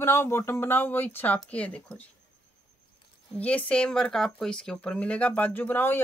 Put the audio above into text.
बनाओ, बॉटम बनाओ, वो इच्छा आपकी है। देखो जी ये सेम वर्क आपको इसके ऊपर मिलेगा, बाजू बनाओ।